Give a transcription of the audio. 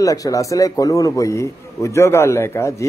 లక్షలు అసలే కొలువులు పోయి ఉద్యోగాలు లేక.